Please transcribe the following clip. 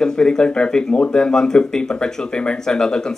Empirical traffic more than 150 perpetual payments and other.